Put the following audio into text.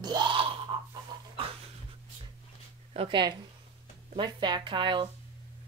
Okay. Am I fat, Kyle?